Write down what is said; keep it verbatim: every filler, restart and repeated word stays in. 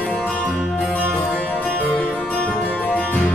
(no speech)